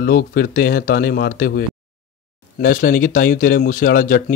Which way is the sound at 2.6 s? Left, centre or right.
Left.